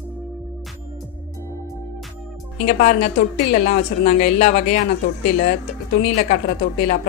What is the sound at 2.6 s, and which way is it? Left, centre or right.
Speech, left.